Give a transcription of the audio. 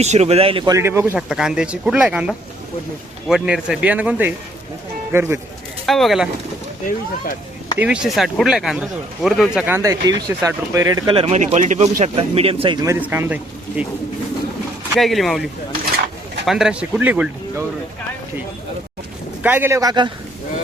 200 रुपये जायले. क्वालिटी बघू शकता कांद्याची. कुठला आहे कांदा? वडनेरचा आहे. बियाणं कोणतं आहे? घरगुती. काय बघायला? 2360. कुठला आहे कांदा? उर्दूचा कांदा आहे. 2360 रुपये. रेड कलर मध्ये क्वालिटी बघू शकता. मीडियम साईज मध्येच कांदा आहे. ठीक. काय गेली माऊली? 1500. कुठली गोल्ड? ठीक. काय गेले हो काका?